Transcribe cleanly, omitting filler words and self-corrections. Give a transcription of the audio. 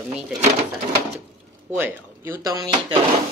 Me the inside. Well, you don't need the.